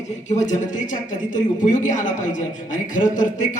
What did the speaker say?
किंवा जनतेच्या कधीतरी उपयोगी आला पाहिजे. आणि खरं तर ते.